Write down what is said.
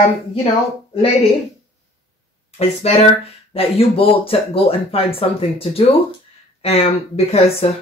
You know, lady, it's better that you both go and find something to do, because